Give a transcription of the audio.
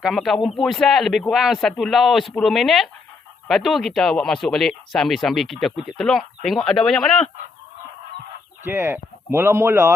Makan rumput sat lebih kurang 1 lau 10 minit. Lepas tu kita buat masuk balik sambil-sambil kita kutip telur. Tengok ada banyak mana. Cik, mula-mula.